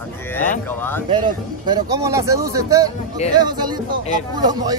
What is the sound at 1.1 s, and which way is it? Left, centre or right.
Speech, centre.